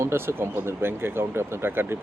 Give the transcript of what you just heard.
আছে, কোম্পানির ব্যাংক অ্যাকাউন্টে আপনি টাকা।